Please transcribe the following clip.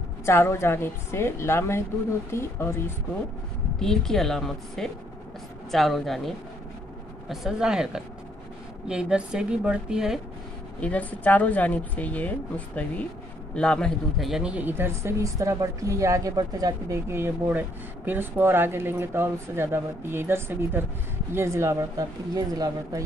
चारों जानिब से लामहदूद होती और इसको तीर की अलामत से चारों जानिब ऐसा ज़ाहिर करती। ये इधर से भी बढ़ती है, इधर से चारों जानिब से ये मुस्तवी लामहदूद है, यानी ये इधर से भी इस तरह बढ़ती है, ये आगे बढ़ते जाती, देखिए ये बोर्ड है, फिर उसको और आगे लेंगे तो और उससे ज़्यादा बढ़ती है, इधर से भी इधर ये ज़िला बढ़ता, फिर ये ज़िला बढ़ता।